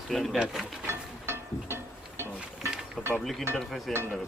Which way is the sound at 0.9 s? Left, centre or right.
Right.